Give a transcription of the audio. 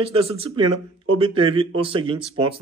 Dessa disciplina obteve os seguintes pontos.